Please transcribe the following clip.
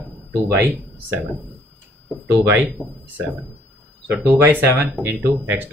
2 by 7, 2 by 7. So 2 by 7 into x.